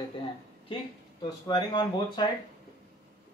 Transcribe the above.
लेते हैं, ठीक। तो squaring on both side.